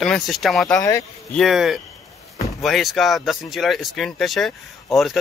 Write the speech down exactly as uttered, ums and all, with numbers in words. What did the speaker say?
System आता है। ये वही इसका दस इंची वाला स्क्रीन टच है और इसका।